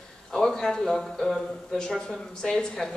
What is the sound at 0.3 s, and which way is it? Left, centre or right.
A man's voice, centre.